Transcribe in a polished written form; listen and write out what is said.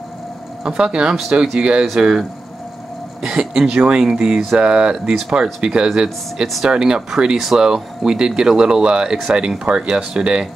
I'm stoked you guys are enjoying these parts, because it's starting up pretty slow. We did get a little exciting part yesterday.